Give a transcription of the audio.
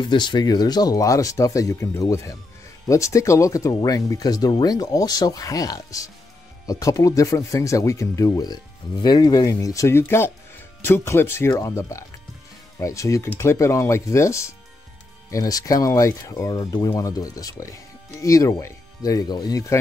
This figure, there's a lot of stuff that you can do with him. Let's take a look at the ring, because the ring also has a couple of different things that we can do with it. Very, very neat. So you've got two clips here on the back, right? So you can clip it on like this, and it's kind of like, or do we want to do it this way? Either way, there you go. And you